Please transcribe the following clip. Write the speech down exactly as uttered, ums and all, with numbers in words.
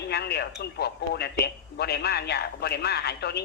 อิหยังเดียวซุ่มพวกปูเนี่ยเสียบ่ได้มายากบ่ได้มาใหายตัวนี้